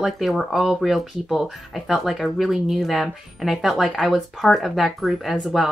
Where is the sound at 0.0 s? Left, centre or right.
Centre.